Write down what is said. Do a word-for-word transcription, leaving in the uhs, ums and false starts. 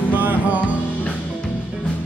My heart.